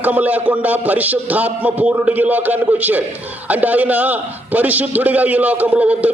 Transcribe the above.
లేకుండా పరిశుద్ధాత్మ పూర్ణుడిగా ఈ లోకానికి వచ్చాడు. అంటే ఆయన పరిశుద్ధుడిగా ఈ లోకంలో.